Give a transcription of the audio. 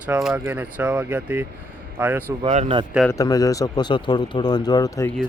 6 વાગે ને 6 વાગ્યાથી આવ્યો છું બહાર ને અત્યારે તમે જોઈ શકો છો, થોડું થોડું અંજવાળું થઈ ગયું.